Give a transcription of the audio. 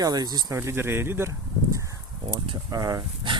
Але, звісно, лідер є лідер. От.